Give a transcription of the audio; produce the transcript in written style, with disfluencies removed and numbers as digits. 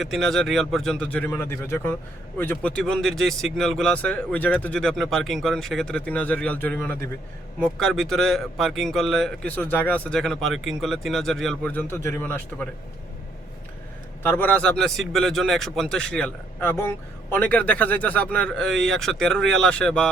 3000 Real পর্যন্ত জরিমানা দিবে। যখন ওই যে প্রতিবন্ধীর যেই সিগন্যালগুলো আছে ওই জায়গাতে যদি আপনি পার্কিং করেন সেক্ষেত্রে 3000 রিয়াল জরিমানা দিবে। মক্কার ভিতরে পার্কিং করলে কিছু জায়গা আছে যেখানে পার্কিং করলে 3000 রিয়াল পর্যন্ত জরিমানা আসতে পারে। তারপর আছে আপনার সিট বেল্টের জন্য 150 রিয়াল, এবং অনেকের দেখা যাইতেছে আপনার এই 113 রিয়াল আসে বা।